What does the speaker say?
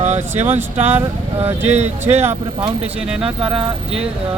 seven star જે છે આપણે ફાઉન્ડેશન, એના દ્વારા જે